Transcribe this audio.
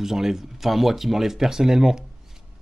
Vous enlève, enfin moi qui m'enlève personnellement.